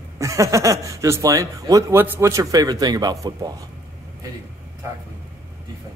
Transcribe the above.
Just playing? Yeah. What's your favorite thing about football? Hitting, tackling, defense.